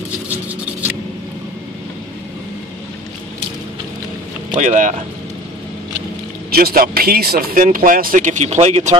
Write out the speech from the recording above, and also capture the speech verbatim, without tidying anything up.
Look at that. Just a piece of thin plastic. If you play guitar,